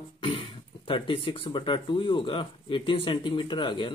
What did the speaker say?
36/2 ही होगा, 18 सेंटीमीटर आ गया।